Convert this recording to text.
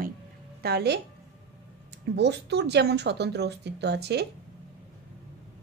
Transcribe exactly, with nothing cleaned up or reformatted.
তাহলে বস্তুর যেমন স্বতন্ত্র অস্তিত্ব আছে।